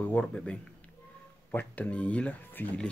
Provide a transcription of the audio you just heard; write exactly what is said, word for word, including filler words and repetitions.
Worɓe ɓen wattani yila fi.